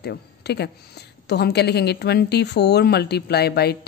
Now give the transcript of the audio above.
हो, ठीक है। तो हम क्या लिखेंगे, 24 मल्टीप्लाई बाई।